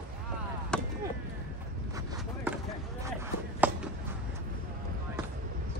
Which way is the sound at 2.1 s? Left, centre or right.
Centre.